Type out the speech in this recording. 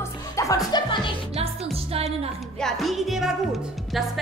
Davon stirbt man nicht! Lasst uns Steine nach ihm werfen. Ja, die Idee war gut. Das